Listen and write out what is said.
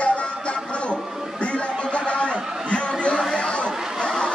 Mantap bro, dilakukan oleh Yudi.